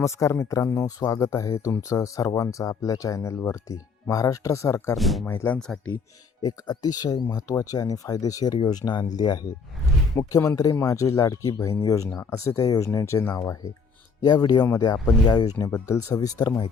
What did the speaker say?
नमस्कार मित्रांनो, स्वागत आहे तुमचं सर्वांचं आपल्या चॅनलवरती. महाराष्ट्र सरकारने महिलांसाठी एक अतिशय महत्त्वाची आणि फायदेशीर योजना आणली आहे. मुख्यमंत्री माझी लाडकी बहीण योजना असे त्या योजनेचे नाव आहे. या व्हिडिओमध्ये आपण या योजनेबद्दल सविस्तर माहिती.